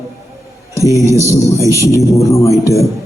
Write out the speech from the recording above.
തേജസ്സും ഐശ്വര്യപൂർണമായിട്ട്.